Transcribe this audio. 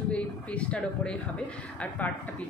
এই পিসটার ওপরেই হবে আর পাড়টা।